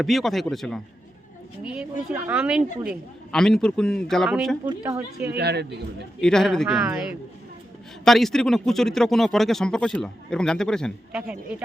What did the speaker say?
বিয়ে কথাই করেছিল? বিয়ে করেছিল আমিনপুরে। আমিনপুর কোন জেলা পড়ছে? আমিনপুরটা হচ্ছে ইটাহারের দিকে। হ্যাঁ। তার স্ত্রী কোনো কুচরিত্র, কোনো পরকীয় সম্পর্ক ছিল এরকম জানতে পেরেছেন? দেখেন এটা।